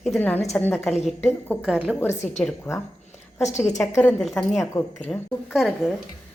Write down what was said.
ಇದು ನಾನು ಚಂದ ಕಲಿಗಿಟ್ಟು ಕುಕ್ಕರ್ಲು ஒரு ಸೀಟಿ എടുക്കുക. ಫಸ್ಟಿಗೆ ಚಕ್ಕರಂದಿಲ್ ತನ್ನಿ ಹಾಕೋಕ್ರು. ಕುಕ್ಕರ್ಗೆ.